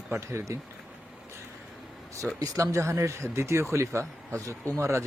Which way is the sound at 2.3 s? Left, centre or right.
Right.